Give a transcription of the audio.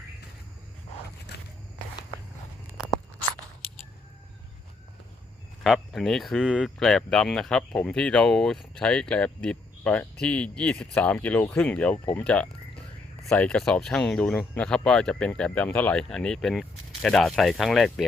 ครับ อันนี้คือแกลบดำนะครับ ผมที่เราใช้แกลบดิบไปที่ 23 กิโลครึ่งเดี๋ยวผมจะ ใส่กระสอบชั่งดูนะครับ ว่าจะเป็นแกลบดำเท่าไหร่ อันนี้เป็นกระดาษใส่ครั้งแรกเปียก